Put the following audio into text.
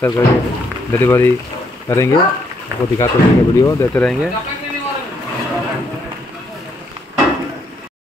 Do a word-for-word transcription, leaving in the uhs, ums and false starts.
कर करके डिलीवरी करेंगे, आपको दिखाते रहेंगे, वीडियो देते रहेंगे।